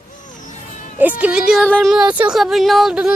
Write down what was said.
Eski videolarıma çok abone oldunuz.